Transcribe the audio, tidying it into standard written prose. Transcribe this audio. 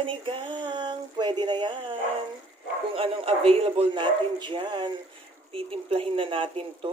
Sinigang, pwede na yan. Kung anong available natin dyan, titimplahin na natin to.